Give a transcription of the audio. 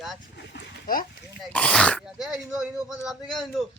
হ্যাঁ। হিন্দু হিন্দু লাভ দিকে হিন্দু।